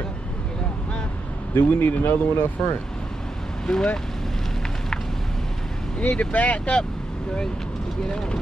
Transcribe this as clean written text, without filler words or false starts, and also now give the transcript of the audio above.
Do we need another one up front? Do what? You need to back up, Dre, to get out.